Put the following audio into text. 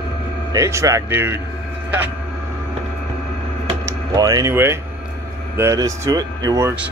HVAC dude. Well, anyway, that is to it. It works.